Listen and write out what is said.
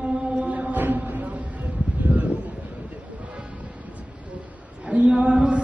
حي على.